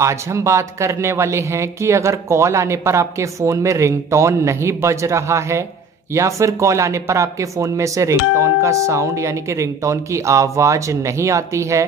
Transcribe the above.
आज हम बात करने वाले हैं कि अगर कॉल आने पर आपके फ़ोन में रिंगटोन नहीं बज रहा है या फिर कॉल आने पर आपके फ़ोन में से रिंगटोन का साउंड यानी कि रिंगटोन की आवाज़ नहीं आती है।